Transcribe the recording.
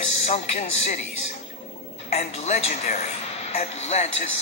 Sunken cities and legendary Atlantis.